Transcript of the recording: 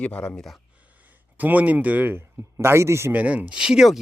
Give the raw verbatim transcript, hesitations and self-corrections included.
바랍니다. 부모님들 나이 드시면은 시력이